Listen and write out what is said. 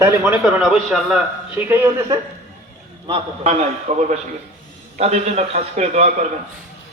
তাহলে মনে করবেন অবশ্যই আল্লাহ শিখাইও দিয়েছে, মাফ নাই, কবরবাসী তাদের জন্য খাস করে দোয়া করবেন।